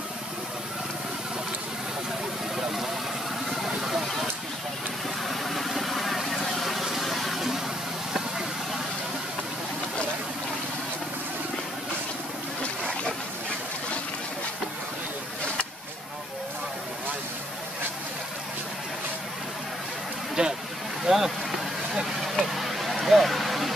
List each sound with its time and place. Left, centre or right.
2.5 s vehicle: centre
3.6 s a sound: centre
5.3 s vehicle: centre
20.4 s vehicle: right
21.0 s vehicle: centre
21.9 s a sound: centre